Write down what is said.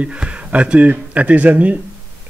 À tes amis.